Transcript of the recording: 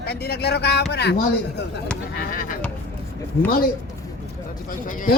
Hindi naglaro kahapon ah. Umali. Umali.